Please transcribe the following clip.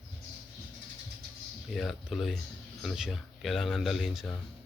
Kaya tuloy, ano siya, kailangan dalhin sa